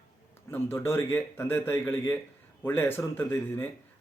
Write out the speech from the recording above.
ನಮ್ಮ ದೊಡ್ಡವರಿಗೆ, ತಂದೆ ತಾಯಿಗಳಿಗೆ ಒಳ್ಳೆಯ ಹೆಸರನ್ನು ತಂದಿದ್ದೀನಿ.